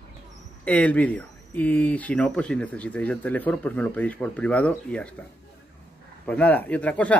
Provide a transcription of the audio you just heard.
el vídeo. Y si no, pues si necesitáis el teléfono, pues me lo pedís por privado y ya está. Pues nada, y otra cosa.